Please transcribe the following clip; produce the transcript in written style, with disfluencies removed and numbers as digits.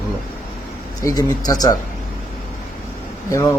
হলো। এই যে মিথ্যাচার এবং।